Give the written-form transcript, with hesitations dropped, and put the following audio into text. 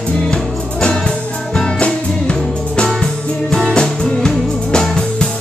Do, do, do, do, do, do.